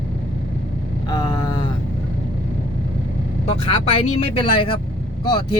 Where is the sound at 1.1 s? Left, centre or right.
Centre.